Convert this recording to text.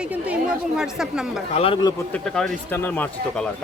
কিন্তু ইমো এবং WhatsApp number. কালারগুলো প্রত্যেকটা কালার স্ট্যান্ডার্ড মার্জিত কালার।